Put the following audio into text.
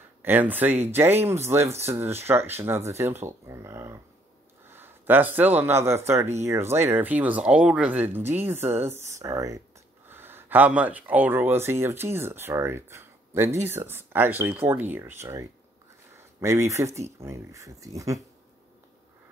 And see, James lived to the destruction of the temple. No. That's still another 30 years later. If he was older than Jesus, all right, how much older was he of Jesus, all right, than Jesus? Actually, 40 years, all right. Maybe 50, maybe 50.